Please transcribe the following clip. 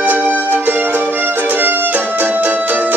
(no speech)